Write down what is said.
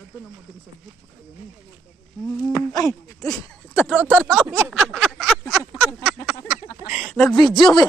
Ay, tanaw tanaw. Nag-video ba?